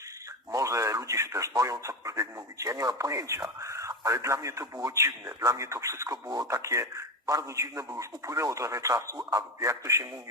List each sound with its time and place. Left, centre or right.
0.5 s speech: right